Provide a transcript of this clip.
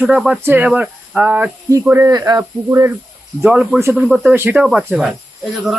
পাচ্ছে, এবার কি করে পুকুরের জল পরিশোধন করতে হবে সেটাও পাচ্ছে ভাই। এই যে ধরো।